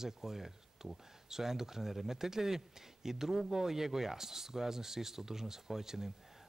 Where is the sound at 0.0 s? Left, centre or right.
Centre.